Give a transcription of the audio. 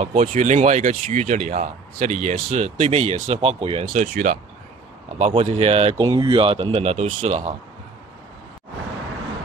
过去另外一个区域这里啊，这里也是对面也是花果园社区的，啊，包括这些公寓啊等等的都是了哈。